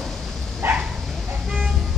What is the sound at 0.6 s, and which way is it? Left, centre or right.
Bow-wow, right.